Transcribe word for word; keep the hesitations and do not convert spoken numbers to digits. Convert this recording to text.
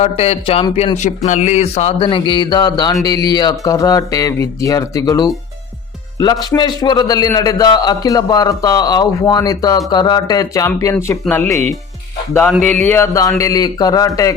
Karate ಚಾಂಪಿಯನ್ಶಿಪ್ನಲ್ಲಿ ಸಾಧನೆಗೈದ ದಾಂಡೇಲಿಯ karate ವಿದ್ಯಾರ್ಥಿಗಳು. ಲಕ್ಷ್ಮೇಶ್ವರದಲ್ಲಿ ನಡೆದ ಅಖಿಲ ಭಾರತ ಆಹ್ವಾನಿತ ಕರಾಟೆ ಚಾಂಪಿಯನ್ಶಿಪ್ನಲ್ಲಿ ದಾಂಡೇಲಿಯ ದಾಂಡೇಲಿ ಕರಾಟೆ.